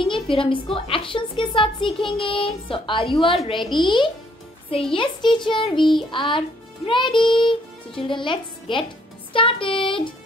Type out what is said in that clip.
फिर हम इसको एक्शंस के साथ सीखेंगे। So are you all ready? Say yes teacher, we are ready. So children, let's get started.